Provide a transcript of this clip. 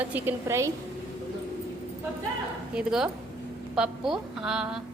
Chicken fry, ఇదిగో పప్పు.